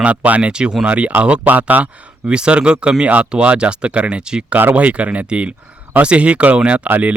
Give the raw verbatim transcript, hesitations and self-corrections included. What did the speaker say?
धरणात पाण्याची होणारी आवक पाहता विसर्ग कमी अथवा जास्त करण्याची कारवाई करण्यात येईल, असेही कळवण्यात आलेले.